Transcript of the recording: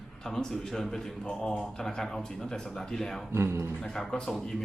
ทำหนังสือเชิญไปถึงผอ.ธนาคารออมสินตั้งแต่สัปดาห์ที่แล้ว นะครับก็ส่งอีเมล